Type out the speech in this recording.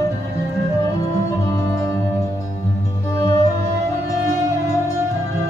(no speech)